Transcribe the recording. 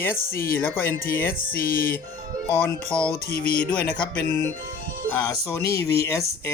แล้วก็ NTSC on PAL TV ด้วยนะครับ เป็นSony VHS.